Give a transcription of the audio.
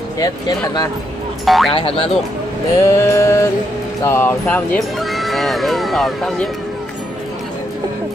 เช็ดหันมา กายหันมาลูก1 2 3ยิ้ม1 2 3ยิ้ม